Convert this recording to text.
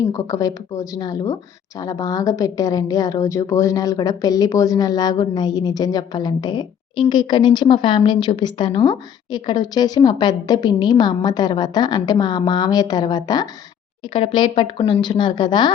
ఇంకొక వైపు భోజనాలు చాలా బాగా పెట్టారండి ఆ రోజు. భోజనాలు కూడా పెళ్లి భోజనాల్లాగా ఉన్నాయి నిజం చెప్పాలంటే. ఇంక ఇక్కడి నుంచి మా ఫ్యామిలీని చూపిస్తాను. ఇక్కడ వచ్చేసి మా పెద్ద పిన్ని, మా అమ్మ తర్వాత, అంటే మా మామయ్య తర్వాత ఇక్కడ ప్లేట్ పట్టుకుని ఉంచున్నారు కదా.